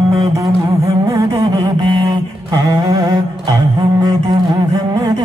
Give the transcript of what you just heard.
Muhammad നബി, ആ അഹമ്മദ് മുഹമ്മദ്.